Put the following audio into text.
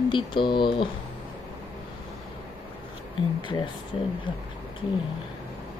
Dito. Interested.